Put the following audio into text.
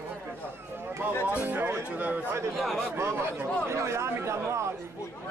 Malo Amida hoće da joj se. Eno Amida mladi.